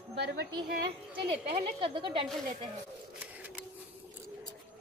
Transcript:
बरबटी है। चलिए पहले कद्दू का डंठल लेते हैं।